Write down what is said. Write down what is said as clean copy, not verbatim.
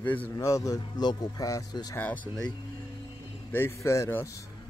Visit another local pastor's house, and they fed us.